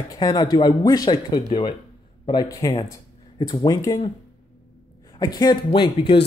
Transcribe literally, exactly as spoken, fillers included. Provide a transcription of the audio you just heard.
I cannot do. I wish I could do it, but I can't. It's winking. I can't wink because